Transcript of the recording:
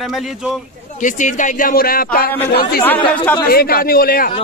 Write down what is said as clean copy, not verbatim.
जो किस चीज का एग्जाम हो रहा है आपका? कौन सी शिफ्ट? एक आदमी बोलेगा।